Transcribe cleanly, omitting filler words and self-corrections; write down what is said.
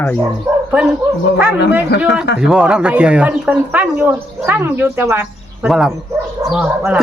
อยู่ เพิ่นฟังเบิ่งอยู่ สิบ่นำจักเที่ยอยู่ เพิ่นฟังอยู่ ฟังอยู่แต่ว่า บ่รับ บ่รับ